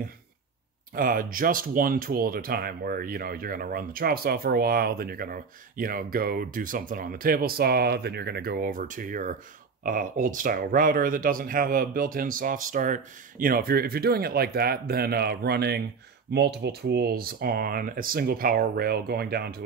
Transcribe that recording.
Just one tool at a time, where, you know, you're going to run the chop saw for a while, then you're going to, you know, go do something on the table saw, then you're going to go over to your old style router that doesn't have a built-in soft start. You know, if you're doing it like that, then running multiple tools on a single power rail going down to